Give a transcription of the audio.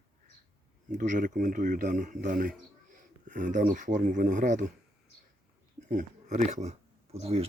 Дуже рекомендую дану форму винограду. Ну, рихла, подвижна.